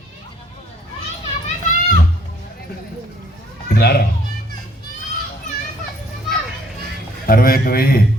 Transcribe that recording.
ఇది రారా? 61,000.